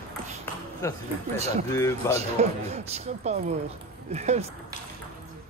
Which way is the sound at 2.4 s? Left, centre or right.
Right.